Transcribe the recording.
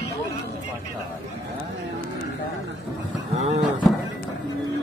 हाँ।